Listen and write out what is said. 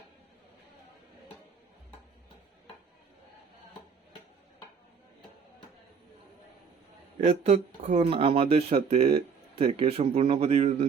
এতক্ষণ আমাদের সাথে থেকে সম্পূর্ণ প্রতিবেদন।